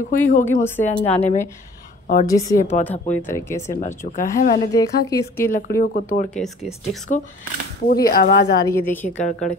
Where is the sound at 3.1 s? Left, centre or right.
Centre.